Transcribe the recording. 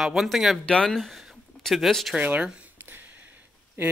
One thing I've done to this trailer